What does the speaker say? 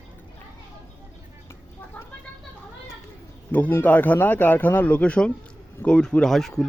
নতুন কারখানা, কারখানার location Kabirpur high school.